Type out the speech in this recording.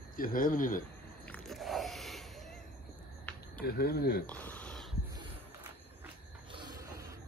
Get Herman in it. Get Herman in it.